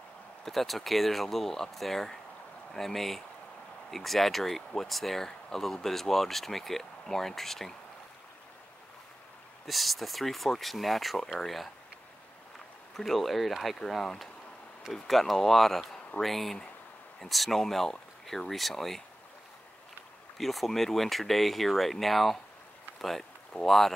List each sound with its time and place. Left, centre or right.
0.5 s speech: centre
9.7 s speech: centre
12.9 s speech: centre
20.3 s speech: centre
22.9 s a sound: centre
23.6 s speech: centre